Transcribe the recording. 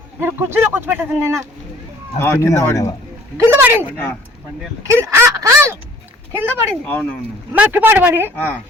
నేను కుర్చీలో కూర్చోబెట్టేది నేను. కింద పడింది. కింద పడింది. కింద కాదు, కింద పడింది. అవునవును. మక్కిపాటి పడి.